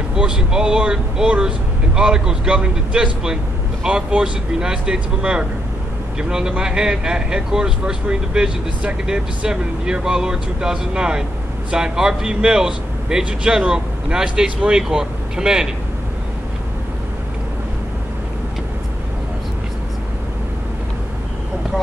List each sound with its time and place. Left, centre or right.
0.1 s speech: centre